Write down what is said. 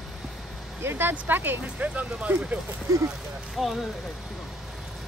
Your dad's packing. His head's under my wheel. Oh, no, okay. Keep on.